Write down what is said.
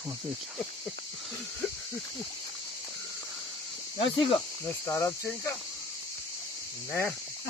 Не си го? Не стара пченка? Не.